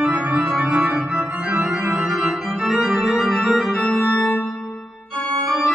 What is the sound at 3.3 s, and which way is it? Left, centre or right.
Organ, centre.